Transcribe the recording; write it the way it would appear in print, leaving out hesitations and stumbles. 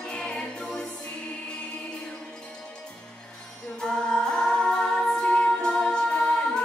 Нету сил. Два цветочка.